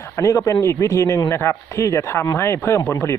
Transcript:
อันนี้ก็เป็นอีกวิธีหนึ่งนะครับที่จะทำให้เพิ่มผลผลิต